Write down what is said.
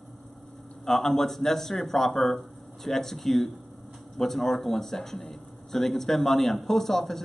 On what's necessary and proper to execute what's in Article 1, Section 8. So they can spend money on post offices.